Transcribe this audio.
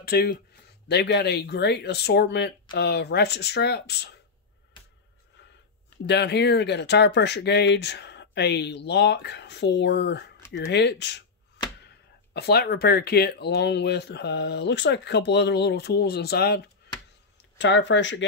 To. They've got a great assortment of ratchet straps. Down here, got a tire pressure gauge, a lock for your hitch, a flat repair kit, along with looks like a couple other little tools inside. Tire pressure gauge.